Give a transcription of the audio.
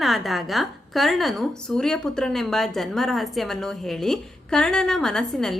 ಆದಾಗ ಕರ್ಣನು ಸೂರ್ಯಪುತ್ರನೆಂಬ ಜನ್ಮ ರಹಸ್ಯವನ್ನು ಹೇಳಿ ಕರ್ಣನ ಮನಸ್ಸಿನಲ್ಲಿ.